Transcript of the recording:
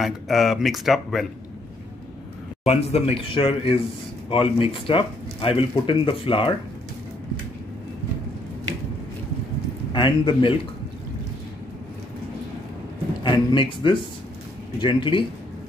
mixed up well. Once the mixture is all mixed up, I will put in the flour and the milk and mix this gently.